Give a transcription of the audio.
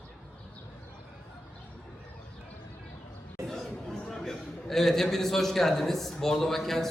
Evet, hepiniz hoş geldiniz. Bornova Kent